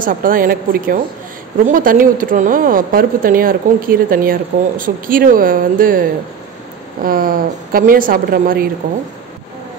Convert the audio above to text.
சாப்பிட்டா தான் எனக்கு பிடிக்கும். ரொம்ப தண்ணி ஊற்றிட்டோன்னா பருப்பு தனியாக இருக்கும், கீரை தனியாக இருக்கும். ஸோ கீரை வந்து கம்மியாக சாப்பிட்ற மாதிரி இருக்கும்.